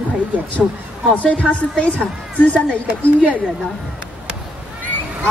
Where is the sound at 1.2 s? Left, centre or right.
Left.